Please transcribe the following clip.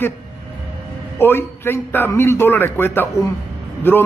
Que hoy 30.000 dólares cuesta un dron.